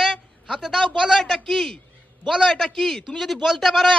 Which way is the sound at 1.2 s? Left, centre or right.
Centre.